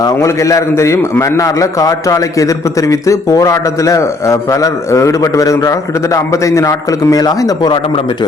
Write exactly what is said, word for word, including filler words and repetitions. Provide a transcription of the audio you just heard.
உங்களுக்கு எல்லாருக்கும் தெரியும், மன்னார்ல காற்றாலைக்கு எதிர்ப்பு தெரிவித்து போராட்டத்தில் பலர் ஈடுபட்டு வருகின்றார்கள். கிட்டத்தட்ட ஐம்பத்தைந்து நாட்களுக்கு மேலாக இந்த போராட்டம் இடம்பெற்று.